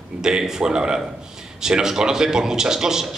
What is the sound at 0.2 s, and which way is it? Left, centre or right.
A man's voice, centre.